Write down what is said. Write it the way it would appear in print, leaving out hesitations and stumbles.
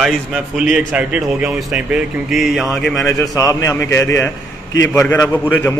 Guys मैं fully excited हो गया हूँ इस टाइम पे, क्योंकि यहाँ के मैनेजर साहब ने हमें कह दिया है कि ये बर्गर आपको पूरे जम्मू।